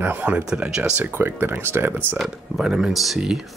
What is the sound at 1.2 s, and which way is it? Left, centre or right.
Speech, right.